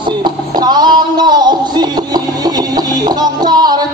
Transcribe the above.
Si, nang nong si, nong char.